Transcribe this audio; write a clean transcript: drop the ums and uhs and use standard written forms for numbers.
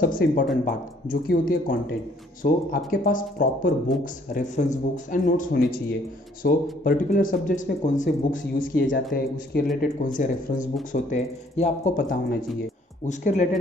सबसे इंपॉर्टेंट बात जो कि होती है कंटेंट। सो आपके पास proper books, reference books and notes होने चाहिए। सो पर्टिकुलर सब्जेक्ट्स में कौन से बुक्स यूज़ किए जाते हैं, उसके रिलेटेड कौन से रेफरेंस बुक्स होते हैं, ये आपको पता होना चाहिए। उसके रिलेटेड।